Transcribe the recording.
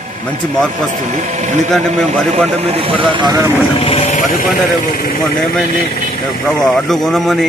మంచి మార్పు వస్తుంది. ఎందుకంటే మేము వరి పంట మీద ఇప్పటిదాకా ఆధారపడ్డాం. వరి పంట రేపు మొన్న ఏమైంది, అడ్లు కొనమని.